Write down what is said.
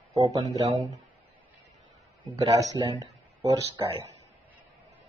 Open ground, grassland or sky.